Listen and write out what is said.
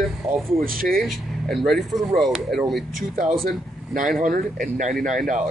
All fluids changed and ready for the road at only $2,999.